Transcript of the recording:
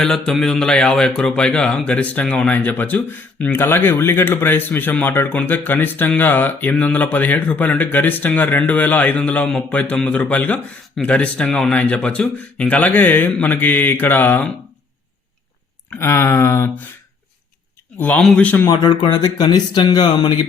951 రూపాయగా గరిష్టంగా ఉన్నాయని చెప్పొచ్చు. ఇంకా అలాగే ఉల్లిగడ్డల ప్రైస్ విషయం మాట్లాడుకుంటే కనిష్టంగా 817 రూపాయలు అంటే గరిష్టంగా 2539 రూపాయలుగా గరిష్టంగా ఉన్నాయని చెప్పొచ్చు. ఇంకా అలాగే మనకి ఇక్కడ వాము విషయం మాట్లాడుకున్నట్లయితే కనిష్టంగా మనకి